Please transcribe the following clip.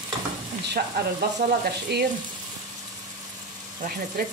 نشقر البصلة تشقير، رح نتركها.